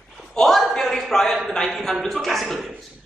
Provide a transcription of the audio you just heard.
All theories prior to the 1900s were classical theories.